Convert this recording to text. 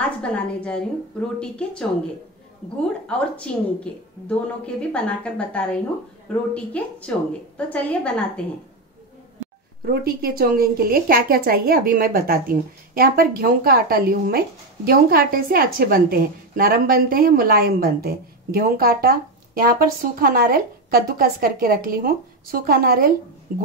आज बनाने जा रही हूँ रोटी के चोंगे, गुड़ और चीनी के दोनों के भी बनाकर बता रही हूँ रोटी के चोंगे। तो चलिए बनाते हैं। रोटी के चोंगे के लिए क्या क्या चाहिए अभी मैं बताती हूँ। यहाँ पर गेहूं का आटा ली हूँ मैं। गेहूं का आटे से अच्छे बनते हैं, नरम बनते हैं, मुलायम बनते हैं। गेहूं का आटा, यहाँ पर सूखा नारियल कद्दूकस करके रख ली हूँ। सूखा नारियल,